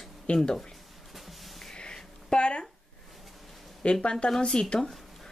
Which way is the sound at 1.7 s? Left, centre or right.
Left.